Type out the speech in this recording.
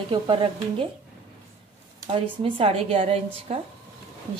के ऊपर रख देंगे और इसमें 11.5 इंच का।